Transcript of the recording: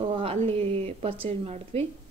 ಅಲ್ಲಿ ಪರ್ಚೇಸ್ ಮಾಡಿದ್ವಿ.